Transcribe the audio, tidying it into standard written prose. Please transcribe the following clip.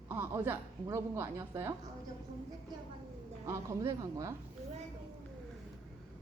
아, 어제 물어본 거 아니었어요? 아, 어제 검색해봤는데. 아, 검색한 거야? 유해동물.